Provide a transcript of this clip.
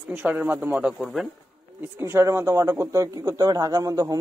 স্ক্রিনশটের মাধ্যমে অর্ডার করবেন। স্ক্রিনশটের মাধ্যমে অর্ডার করতে হবে, কি করতে হবে, ঢাকার মধ্যে হোম।